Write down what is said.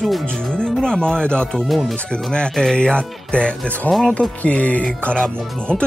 10年ぐらい前だと思うんですけどね、やって、で、その時からもう本当に。